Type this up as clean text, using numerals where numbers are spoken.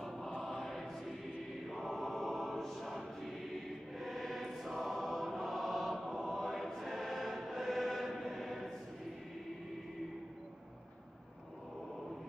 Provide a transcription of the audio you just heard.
Mighty ocean deep, its own appointed limits keep.